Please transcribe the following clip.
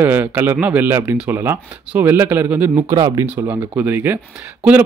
கலர்னா வெள்ளை அப்படின்னு சொல்லலாம். ஸோ வெள்ளை கலருக்கு வந்து நுக்ரா அப்படின்னு சொல்லுவாங்க குதிரைக்கு. குதிரை.